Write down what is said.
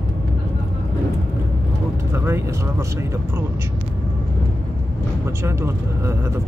Oh, to the right is Riverside Approach, which I don't, they've